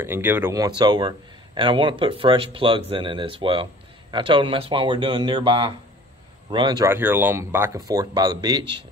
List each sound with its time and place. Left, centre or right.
0.0 s a man's voice: centre